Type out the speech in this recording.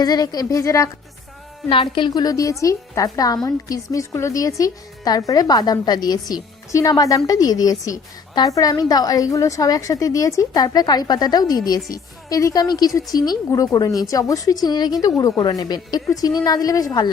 ভেজে রাখা নারকেলগুলো দিয়েছি, তারপরে আমন্ড কিশমিশগুলো দিয়েছি, তারপরে বাদামটা দিয়েছি, চীনা বাদামটা দিয়ে দিয়েছি। তারপরে আমি এইগুলো সব একসাথে দিয়েছি, তারপরে কারি পাতাটাও দিয়ে দিয়েছি। এদিকে আমি কিছু চিনি গুঁড়ো করে নিয়েছি। অবশ্যই চিনিটা কিন্তু গুঁড়ো করে নেবেন, একটু চিনি না দিলে বেশ ভালো।